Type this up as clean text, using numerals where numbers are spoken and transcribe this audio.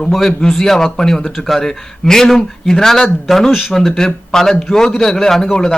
ரொம்பவே பிஸியா ஒர்க் பண்ணி வந்துட்டு இருக்காரு. மேலும் இதனால தனுஷ் வந்துட்டு பல ஜோதிடர்களை அணுக உள்ளதாக.